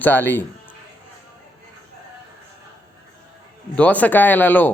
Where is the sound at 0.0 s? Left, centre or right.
Centre.